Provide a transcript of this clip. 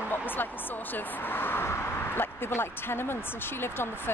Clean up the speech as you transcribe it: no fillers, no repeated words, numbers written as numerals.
What was like a sort of, like they were like tenements, and she lived on the